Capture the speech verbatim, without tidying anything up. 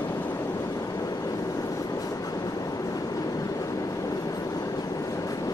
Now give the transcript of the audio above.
(no speech)